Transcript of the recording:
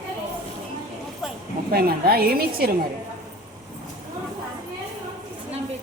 30 మందా? ఏమి ఇచ్చారు మరి?